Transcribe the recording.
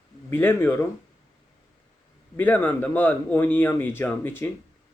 Bilemiyorum. Bilemem de malum oynayamayacağım için.